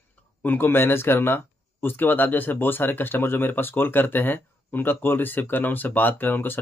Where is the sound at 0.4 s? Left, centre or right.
Left.